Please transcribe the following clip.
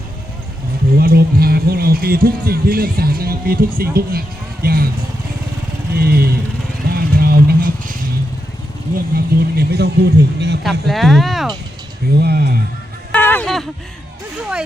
ถือว่าโรงทานของเรามีทุกสิ่งที่เลือกสรรนะครับมีทุกสิ่งทุกอย่าง ที่ บ้านเรานะครับ เรื่องทำบุญเนี่ยไม่ต้องพูดถึงนะครับ กลับแล้ว ถือว่า สวย.